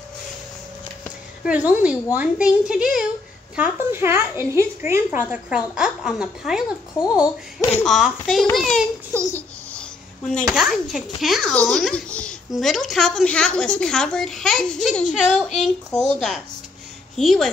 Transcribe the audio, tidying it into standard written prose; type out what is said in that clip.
There was only one thing to do. Topham Hatt and his grandfather crawled up on the pile of coal, and off they went. When they got to town, little Topham Hatt was covered head to toe in coal dust. He was